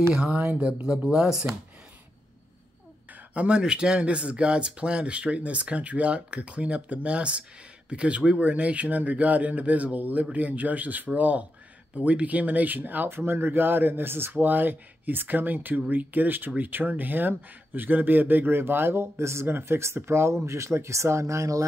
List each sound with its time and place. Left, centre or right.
0.3 s speech: centre
3.1 s speech: centre; by 21.6 s right